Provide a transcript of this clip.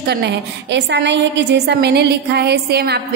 करना है। ऐसा नहीं है कि जैसा मैंने लिखा है सेम आप।